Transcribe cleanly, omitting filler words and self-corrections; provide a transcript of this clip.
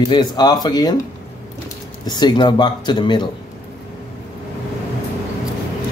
Relay is off again. The signal back to the middle.